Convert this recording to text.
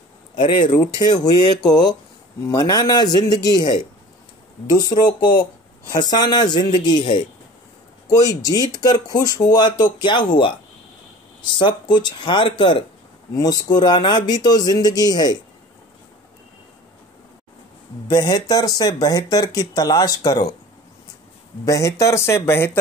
अरे रूठे हुए को मनाना जिंदगी है, दूसरों को हंसाना जिंदगी है। कोई जीत कर खुश हुआ तो क्या हुआ, सब कुछ हार कर मुस्कुराना भी तो जिंदगी है। बेहतर से बेहतर की तलाश करो, बेहतर से बेहतर।